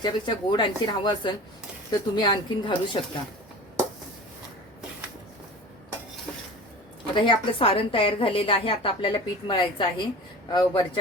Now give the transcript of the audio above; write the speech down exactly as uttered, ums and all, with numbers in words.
त्यापेक्षा गोड आणखीन हवं असेल तर तुम्ही आणखीन घालू शकता. आता हे आपलं सारण तयार झालेलं आहे. आता आपल्याला पीठ मळायचं आहे. वरच्या.